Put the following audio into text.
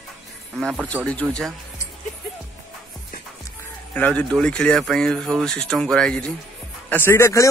ଆମେ ଉପରେ ଚଢିଛୁ ଇଚ୍ଛା। ଏଇଟା ହଉଛି ଦୋଳି ଖେଳିବା ପାଇଁ ସବୁ ସିଷ୍ଟମ କରାହେଇଛି ଏଠି। ଆଉ ସେଇଟା ଖେଳିବ।